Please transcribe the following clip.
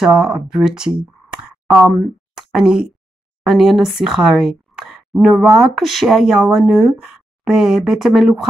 הבריטי. אני הנסיך הארי. נורא קשה היה לנו בבית המלוכה.